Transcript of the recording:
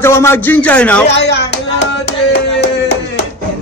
Tẹ́wọ́n máa jíjà ẹ̀ náà.